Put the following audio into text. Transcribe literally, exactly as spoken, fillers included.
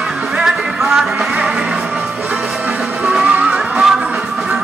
Anybody.